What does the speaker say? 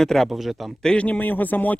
Не треба вже там тижнями його замочувати.